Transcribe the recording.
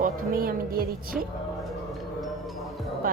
প্রথমেই আমি দিয়ে দিচ্ছি।